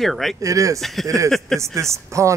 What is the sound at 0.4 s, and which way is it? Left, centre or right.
Speech, right.